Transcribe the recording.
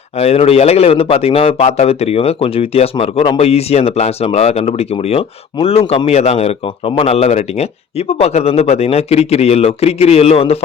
இதனுடைய இலைகளை வந்து பார்த்தீங்கன்னா பார்த்தாவே தெரியுங்க, கொஞ்சம் வித்தியாசமாக இருக்கும். ரொம்ப ஈஸியாக அந்த பிளான்ட்ஸ் நம்மளால் கண்டுபிடிக்க முடியும். முள்ளும் கம்மியாக தாங்க இருக்கும். ரொம்ப நல்ல வெரைட்டிங்க. இப்போ பார்க்குறது வந்து பார்த்தீங்கன்னா கிரிக்கிரி எல்லோ. கிரிக்கிரி எல்லோ வந்து.